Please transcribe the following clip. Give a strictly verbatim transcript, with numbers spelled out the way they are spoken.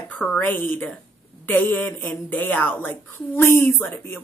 Prayed day in and day out, like, please let it be a